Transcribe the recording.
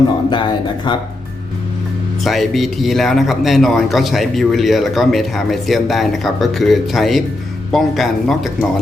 หนอนได้นะครับ ใส่ BT แล้วนะครับ แน่นอนก็ใช้บิวเรียแล้วก็เมทาไมเซียมได้นะครับ ก็คือใช้ป้องกันนอกจากหนอน